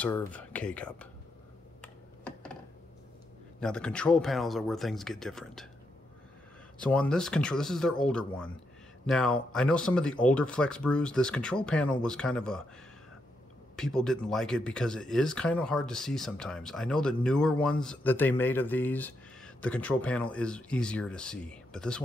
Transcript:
Serve K-Cup. Now the control panels are where things get different. So on this control, this is their older one. Now, I know some of the older FlexBrews, this control panel was kind of a, people didn't like it because it is kind of hard to see sometimes. I know the newer ones that they made of these, the control panel is easier to see, but this